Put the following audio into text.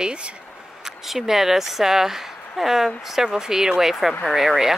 She met us several feet away from her area.